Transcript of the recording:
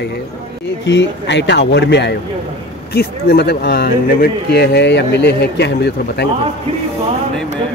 एक ही iota award में आए हो, किस मतलब नॉमिनेट किए हैं या मिले हैं, क्या है, मुझे थोड़ा बताएंगे थोड़ा? नहीं, मैं।